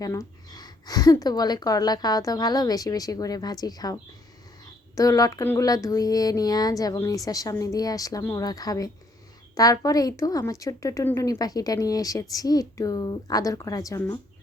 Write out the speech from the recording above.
কেন? তো বলে করলা খাওয়া তো ভালো, বেশি বেশি করে ভাজি খাও। তো লটকনগুলো ধুইয়ে নিয়ে এবং নিসার সামনে দিয়ে আসলাম, ওরা খাবে। তারপরে এই তো আমার ছোট্ট টুনটুনি পাখিটা নিয়ে এসেছি একটু আদর করার জন্য।